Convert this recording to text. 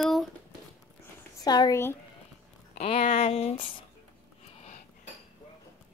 Sorry. And.